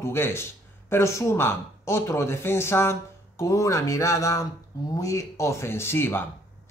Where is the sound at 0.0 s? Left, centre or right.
Left.